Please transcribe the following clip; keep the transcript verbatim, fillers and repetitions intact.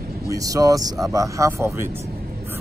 We source about half of it.